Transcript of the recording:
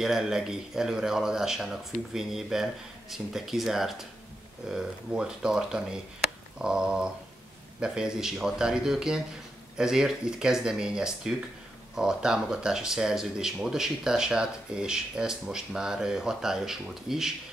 Jelenlegi előrehaladásának függvényében szinte kizárt volt tartani a befejezési határidőként, ezért itt kezdeményeztük a támogatási szerződés módosítását, és ezt most már hatályosult is.